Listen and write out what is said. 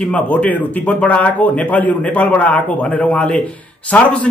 सिक्किममा भोटेहरू तिब्बतबाट आएको, नेपालीहरू नेपालबाट आएको भनेर उहाँले सार्वजनिक।